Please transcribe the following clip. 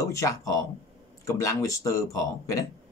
វាចាស់ផង កម្លាំងវាស្ទើរផង ឃើញទេ?